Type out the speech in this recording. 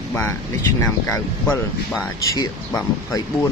បាទនេះឆ្នាំ97បាទឈៀកបាទ24។